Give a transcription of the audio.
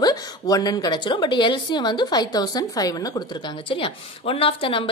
1ன்னு கிடைச்சிரும். But LCM வந்து 5005ன்னு கொடுத்துருக்காங்க. சரியா? One of the number.